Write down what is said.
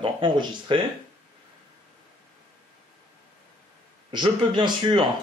Dans Enregistrer. Je peux bien sûr